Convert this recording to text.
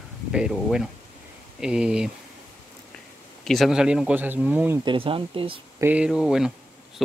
Pero bueno, quizás no salieron cosas muy interesantes, pero bueno.